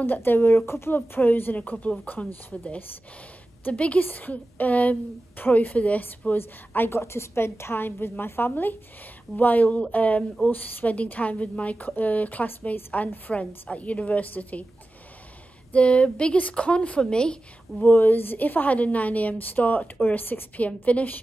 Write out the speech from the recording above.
That there were a couple of pros and a couple of cons for this. The biggest pro for this was I got to spend time with my family while also spending time with my classmates and friends at university. The biggest con for me was if I had a 9 a.m. start or a 6 p.m. finish.